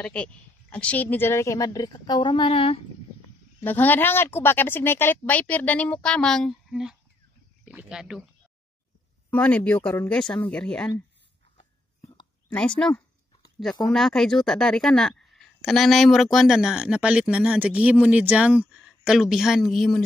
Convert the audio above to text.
Kay ang shade ni diri kay Madre Kakao ra man ah. Naghangad-hangad ko ba kay basig nay kalit viper dani mo kamang. Na, delikado. Mao ni view karon guys among giarhian. Nice no. Ja kung naa kay juta dari kana kanang nay murag kuan na napalit na na gihimo ni jang kalubihan, gihimo.